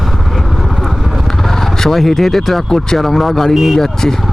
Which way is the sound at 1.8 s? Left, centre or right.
Centre.